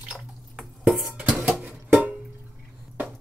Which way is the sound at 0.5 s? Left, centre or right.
Centre.